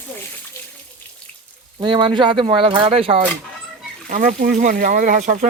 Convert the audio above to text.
মেয়ে মানুষের হাতে ময়লা থাকাটাই স্বাভাবিক। আমরা পুরুষ মানুষ, আমাদের হাত সবসময়।